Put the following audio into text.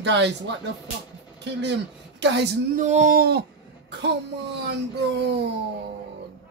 Guys, what the fuck? Kill him. Guys, no! Come on, bro.